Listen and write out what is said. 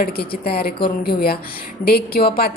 तडक्याची तयारी करून घेऊया. डेग किंवा पातेल्यात.